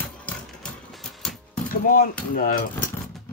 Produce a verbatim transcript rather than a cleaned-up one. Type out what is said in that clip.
Come on. No.